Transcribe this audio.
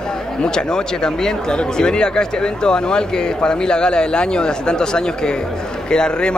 Mucha noche también. Claro que sí. Y venir acá a este evento anual que es para mí la gala del año, de hace tantos años que la rema.